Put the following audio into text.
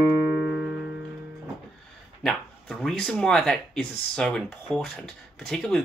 Now, the reason why that is so important, particularly